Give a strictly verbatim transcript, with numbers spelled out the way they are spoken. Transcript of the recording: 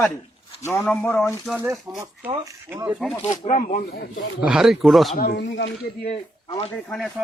ন নম্বর অঞ্চলে সমস্ত প্রোগ্রাম বন্ধ থাকবে। আরে কোনো অসুবিধা নেই। অনুগামীকে দিয়ে আমাদের এখানে সব।